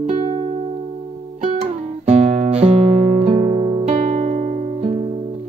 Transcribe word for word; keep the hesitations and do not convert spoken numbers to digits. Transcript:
(no speech)